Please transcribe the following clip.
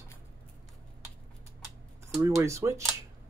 Three-way switch.